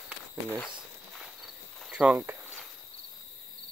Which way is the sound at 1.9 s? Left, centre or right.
Centre.